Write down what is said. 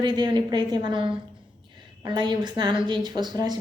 గౌరీదేవిని ఎప్పుడైతే మనం మళ్ళీ ఈవిడ స్నానం చేయించి పసుపు రాసి.